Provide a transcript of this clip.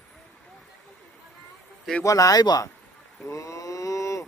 ถืกบ่หลายบ่